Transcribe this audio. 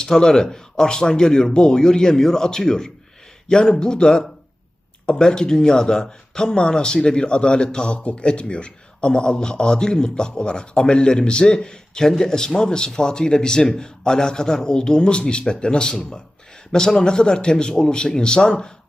Çıtaları arslan geliyor, boğuyor, yemiyor, atıyor. Yani burada belki dünyada tam manasıyla bir adalet tahakkuk etmiyor. Ama Allah adil mutlak olarak amellerimizi kendi esma ve sıfatıyla bizim alakadar olduğumuz nispette nasıl mı? Mesela ne kadar temiz olursa insan